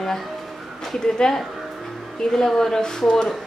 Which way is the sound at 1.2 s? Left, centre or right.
Centre.